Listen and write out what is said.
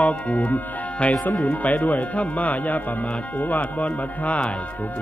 กูล ให้สมบูรณ์ไปด้วยธรรมา อย่าประมาทโอวาทบ่อนบันทาย จบ